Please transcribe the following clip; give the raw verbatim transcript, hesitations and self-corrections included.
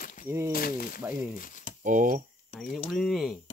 Ini, mbak ini nih. Oh. Nah, ini ulin ini.